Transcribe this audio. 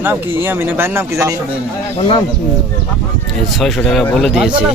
নাম কি ইয়ামিনের ভাইয়ের নাম কি জানি? 600 টাকা বলে দিয়েছি।